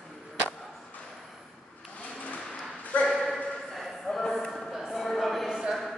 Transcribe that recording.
Break. Over. Over. Sir.